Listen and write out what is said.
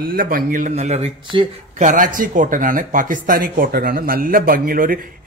നല്ല ഭംഗിയുള്ള നല്ല റിച്ച് കറാച്ചി കോട്ടൺ ആണ്, പാകിസ്ഥാനി കോട്ടൺ ആണ്. നല്ല ഭംഗിയുള്ള ഒരു